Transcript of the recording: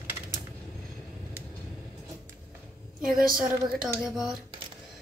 ये गाइस सारा पैकेट आ गया बाहर।